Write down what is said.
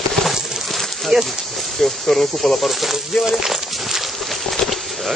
Yes. Все, в сторону купола пару шагов сделали. Так.